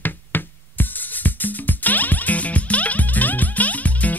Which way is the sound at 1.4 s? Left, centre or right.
Left.